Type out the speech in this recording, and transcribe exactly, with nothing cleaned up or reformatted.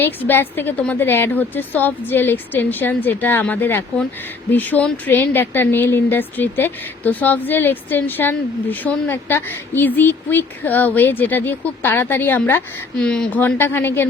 Next batch থেকে তোমাদের add হচ্ছে soft jail extension, যেটা আমাদের এখন ভীষণ ট্রেন্ড একটা নেল ইন্ডাস্ট্রিতে। তো soft jail extension ভীষণ একটা easy quick way, যেটা দিয়ে খুব তাড়াতাড়ি আমরা ঘন্টা খানেকের।